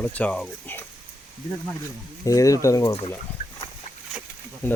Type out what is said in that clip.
ചാകും. ഏതിലിട്ടാലും കുഴപ്പമില്ല.